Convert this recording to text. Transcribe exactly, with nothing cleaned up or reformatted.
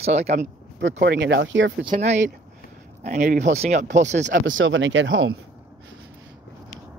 So like I'm recording it out here for tonight. I'm gonna be posting up post this episode when I get home.